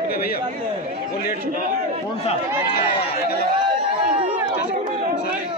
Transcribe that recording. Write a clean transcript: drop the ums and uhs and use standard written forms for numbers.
भैया वो लेट छुटा। कौन सा?